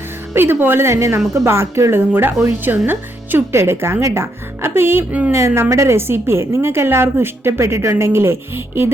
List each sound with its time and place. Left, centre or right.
0.3 s a woman's voice: right
3.6 s a woman's voice: right
5.3 s a woman's voice: right